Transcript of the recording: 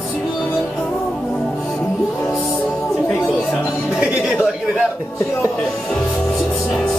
It's a pretty cool song. You liking it out?